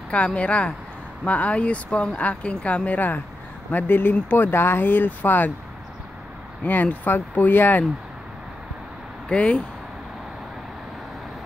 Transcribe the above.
Camera. Maayos po ang aking camera. Madilim po dahil fog. Ayan, fog po yan. Okay?